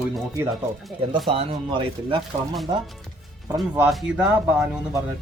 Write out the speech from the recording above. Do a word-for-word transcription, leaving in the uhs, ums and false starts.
പോയി നോക്കിയതാട്ടോ, എന്താ സാധനം ഒന്നും അറിയത്തില്ല. ഫ്രം എന്താ, ഫ്രം വഹിദ ബാനു എന്ന് പറഞ്ഞിട്ട്.